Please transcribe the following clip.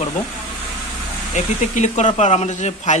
করব। এটিতে ক্লিক করার পর আমাদের যে ফাইল।